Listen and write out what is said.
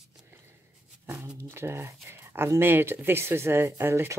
And I've made, this was a little